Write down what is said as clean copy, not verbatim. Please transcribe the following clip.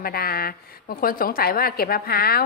รมดาบางคนสงสัยว่าเก็บมะพร้าว